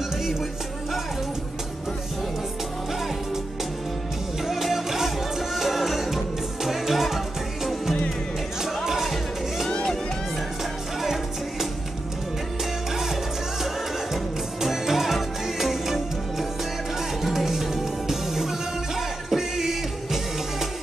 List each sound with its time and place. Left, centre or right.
0.2 s music: centre
4.5 s music: centre
12.9 s music: centre